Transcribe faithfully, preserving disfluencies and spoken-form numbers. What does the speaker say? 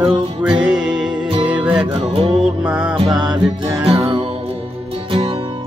No grave that can hold my body down.